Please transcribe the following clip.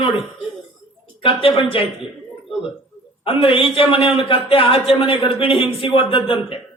ನೋಡಿ, ಕತ್ತೆ ಪಂಚಾಯತ್ಗೆ. ಅಂದ್ರೆ ಈಚೆ ಮನೆಯವನು ಕತ್ತೆ, ಆಚೆ ಮನೆ ಗರ್ಭಿಣಿ ಹೆಂಗಸಿಗೆ ಒದ್ದದ್ದಂತೆ.